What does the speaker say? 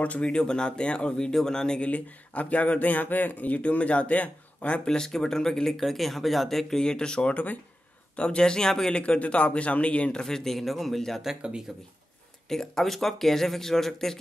Shorts video बनाते हैं और वीडियो बनाने के लिए आप क्या करते हैं, यहाँ पे यूट्यूब में जाते हैं और यहाँ प्लस के बटन पर क्लिक करके यहाँ पे जाते हैं क्रिएट शॉर्ट पे। तो अब जैसे यहाँ पे क्लिक करते हैं तो आपके सामने ये इंटरफेस देखने को मिल जाता है कभी कभी, ठीक है। अब इसको आप कैसे फिक्स कर सकते हैं, इसके